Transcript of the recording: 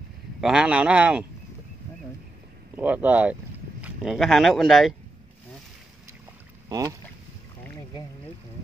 Còn hang nào nữa không? Quá trời. Còn có hang nước bên đây. Hả?